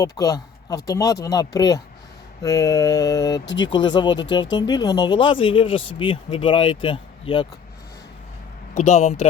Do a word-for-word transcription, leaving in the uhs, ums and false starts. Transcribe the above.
Коробка автомат, вона при е, тоді, коли заводите автомобіль, воно вилазить, і ви вже собі вибираєте, як, куди вам треба.